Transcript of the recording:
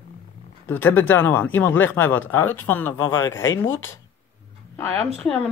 Wat heb ik daar nou aan? Iemand legt mij wat uit van waar ik heen moet. Nou ja, misschien hebben we